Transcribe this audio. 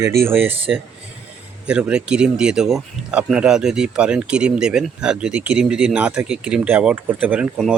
Ready হয়ে এসছে। এর উপরে ক্রিম দিয়ে দেবো। আপনারা যদি পারেন ক্রিম দেবেন, আর যদি ক্রিম না থাকে ক্রিমটা অ্যাভয়েড করতে পারেন, কোনো।